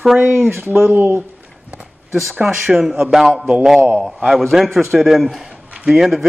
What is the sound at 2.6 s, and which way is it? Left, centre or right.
Speech, centre.